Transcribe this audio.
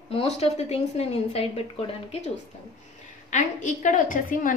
Most of the things నేను inside పెట్టుకోవడానికి చూస్తాను. అండ్ ఇక్కడ వచ్చేసి మన